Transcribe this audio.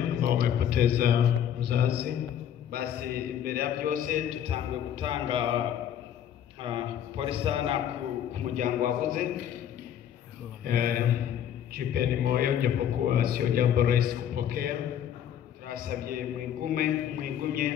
Ambao wamepoteza mzazi. Basi imbere ya byose tutangwe gutanga pole sana ku muryango wabuze. Jipeni moyo, japokuwa sio jambo rahisi kupokea. Turasabye mwigume mwigumye.